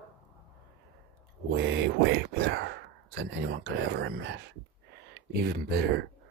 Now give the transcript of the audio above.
Way, way better than anyone could ever imagine. Even better.